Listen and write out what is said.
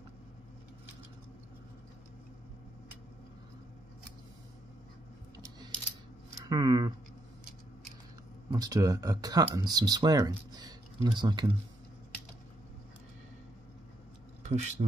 I want to do a cut and some swearing, unless I can push them.